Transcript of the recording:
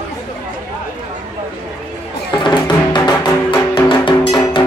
(no speech)